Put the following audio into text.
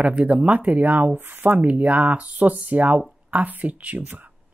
Para a vida material, familiar, social, afetiva.